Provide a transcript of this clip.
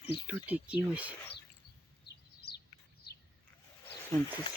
І тут які ось сонце.